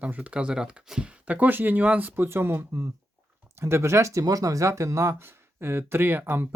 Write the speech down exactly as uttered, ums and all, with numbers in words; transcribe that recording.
Там швидка зарядка. Також є нюанс по цьому Д Б Ж, можна взяти на три.